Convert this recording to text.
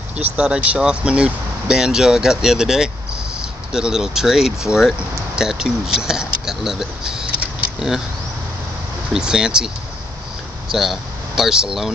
Just thought I'd show off my new banjo I got the other day. Did a little trade for it. Tattoos. Gotta love it. Yeah. Pretty fancy. It's a Barcelona.